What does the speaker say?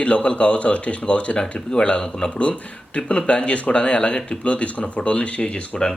Local కావచ్చు, out station కావచ్చు, నా ట్రిప్కి వెళ్ళాలనుకున్నప్పుడు ట్రిప్ను ప్లాన్ చేసుకోవడానికి, అలాగే ట్రిప్లో తీసుకున్న ఫోటోల్ని షేర్ చేసుకోవడానికి.